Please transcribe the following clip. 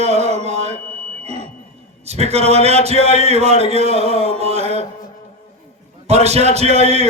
माय, स्पीकरवाल्याची आई वाडगे माय, परशाची आई.